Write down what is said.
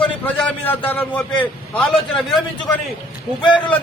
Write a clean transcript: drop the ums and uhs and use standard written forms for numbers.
ప్రజల మీద ధరలు మోపే ఆలోచన విరమించుకొని కుబేరుల.